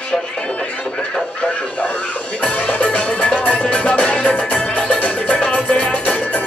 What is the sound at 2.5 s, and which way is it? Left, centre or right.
Music, left.